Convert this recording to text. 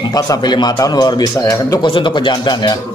4 sampai 5 tahun baru bisa ya. Itu khusus untuk pejantan ya.